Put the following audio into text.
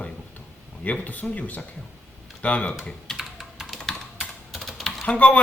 이거부터. 얘부터 숨기고 시작해요. 그 다음에 어떻게? 한꺼번에.